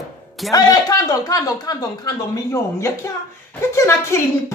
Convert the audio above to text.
Hey, hey, calm down, calm down, calm down, calm down. Mi young. Yuh cannot kill